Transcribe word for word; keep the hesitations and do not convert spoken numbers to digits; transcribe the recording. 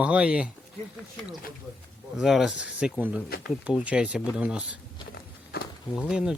Допомагає. Зараз, секунду. Тут, виходить, буде у нас вуглину.